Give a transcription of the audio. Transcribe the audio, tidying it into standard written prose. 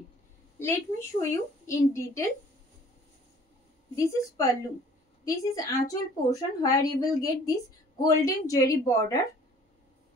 Let me show you in detail. This is pallu. This is achol portion where you will get this golden zari border.